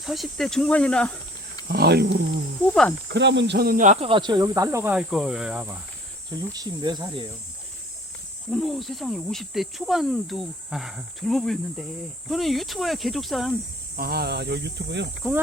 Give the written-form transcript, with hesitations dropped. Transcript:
40대 중반이나 아이고. 후반. 그러면 저는 아까 같이 여기 날라갈 거예요, 아마. 저 64살이에요. 어머 세상에, 50대 초반도 젊어 보였는데. 저는 유튜버에 계족산. 아, 여기 유튜브요?